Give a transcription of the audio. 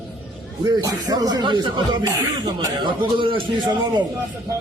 Buraya çıksana özür dileriz. Adam Bak bu kadar yaşlı insanlar var.